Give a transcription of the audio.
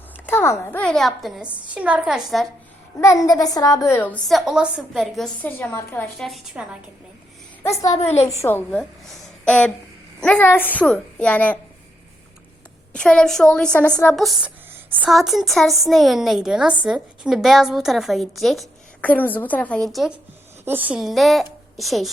Tamam mı? Böyle yaptınız. Şimdi arkadaşlar, ben de mesela böyle oldu. Size olasılıkları göstereceğim arkadaşlar. Hiç merak etmeyin. Mesela böyle bir şey oldu. Mesela şu, yani şöyle bir şey olduysa mesela bu saatin tersine yönüne gidiyor. Nasıl? Şimdi beyaz bu tarafa gidecek. Kırmızı bu tarafa gidecek. Yeşil de şey.